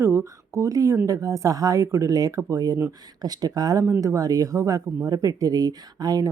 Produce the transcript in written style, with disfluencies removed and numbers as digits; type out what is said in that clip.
కూలియుండగా సహాయకుడు లేకపోయెను. కష్టకాలమందు వారు యెహోవాకు మొరపెట్టిరి, ఆయన.